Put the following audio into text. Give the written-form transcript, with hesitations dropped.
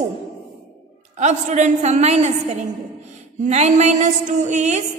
अब स्टूडेंट्स हम माइनस करेंगे। 9 minus 2 is